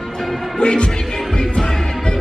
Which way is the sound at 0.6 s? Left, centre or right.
Left.